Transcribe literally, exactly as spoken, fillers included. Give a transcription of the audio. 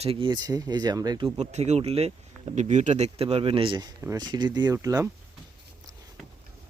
উঠে গিয়েছে। এই যে আমরা একটু উপর থেকে উঠলে আপনি ভিউটা দেখতে পারবেন। এই যে আমরা সিঁড়ি দিয়ে উঠলাম।